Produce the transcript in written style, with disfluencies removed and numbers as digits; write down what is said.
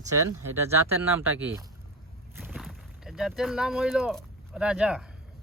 এটা জাতের নামটা কি? জাতের নাম হইল রাজা।